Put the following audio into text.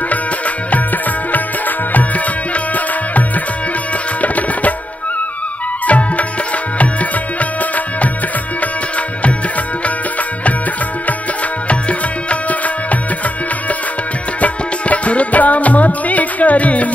सुरता मती करी।